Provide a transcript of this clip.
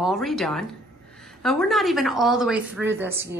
All redone. Now we're not even all the way through this.